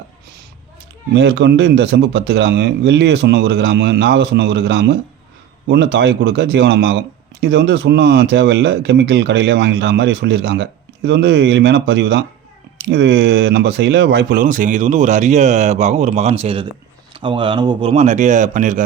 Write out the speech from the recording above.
மேற்கொண்டு இந்த செம்பு 10 கிராமு, வெள்ளியை சுண்ணம் 1 கிராமு, நாக சுண்ணம் 1 கிராமு, ஒன்று தாய் கொடுக்க ஜீவனமாகும். இது வந்து சுண்ணம் தேவையில்லை, கெமிக்கல் கடையிலே வாங்கிடுற மாதிரி சொல்லியிருக்காங்க. இது வந்து எளிமையான பதிவு தான். இது நம்ம செய்யல வாய்ப்புள்ளவரும் செய்யும். இது வந்து ஒரு அரிய பாகம், ஒரு மகான் செய்தது. அவங்க அனுபவபூர்வமாக நிறைய பண்ணியிருக்காரு.